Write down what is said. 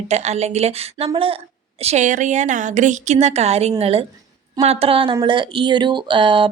അല്ലെങ്കിൽ നമ്മൾ ഷെയർ ചെയ്യാൻ ആഗ്രഹിക്കുന്ന കാര്യങ്ങൾ മാത്രമാണ് നമ്മൾ ഈ ഒരു.